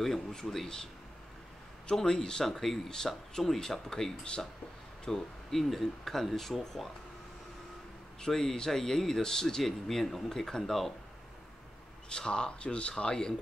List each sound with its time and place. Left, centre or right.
0.0 s speech: centre
1.9 s speech: centre
2.4 s speech: centre
8.2 s speech: centre
12.1 s speech: centre